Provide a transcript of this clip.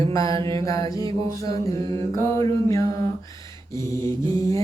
만을 가지고서 늘 걸으며 이기에.